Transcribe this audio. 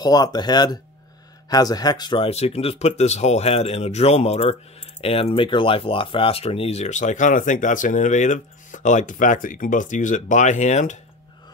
Pull out the head, has a hex drive, so you can just put this whole head in a drill motor and make your life a lot faster and easier. So I kind of think that's innovative. I like the fact that you can both use it by hand.